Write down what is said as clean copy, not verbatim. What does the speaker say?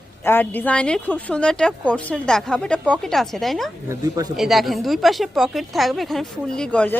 আর ডিজাইনের খুব সুন্দর একটা কোর্সের দেখাবো। এটা পকেট আছে, তাই না? হ্যাঁ, দুই পাশে। এই দেখেন, দুই পাশে পকেট থাকবে, এখানে ফুললি গর্জাস।